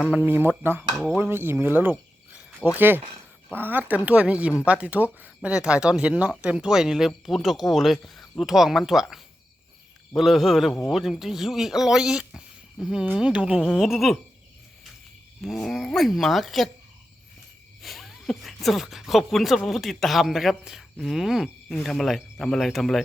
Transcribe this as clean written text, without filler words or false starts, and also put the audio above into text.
มันมีมดเนาะโอ้ยไม่อิ่มอยู่แล้วลูก โอเค ป้าดเต็มถ้วยไม่อิ่มป้าติทุกไม่ได้ถ่ายตอนเห็นเนาะเต็มถ้วยนี่เลยพูนโจโก้เลยดูท้องมันถั่ว เบลอเฮอเลยโหจริงๆหิวอีกอร่อยอีกอื้อหือดูดูดูดู โอ้ยหมาเก็ต ขอบคุณสำหรับผู้ติดตามนะครับ ทำอะไรทำอะไรทำอะไร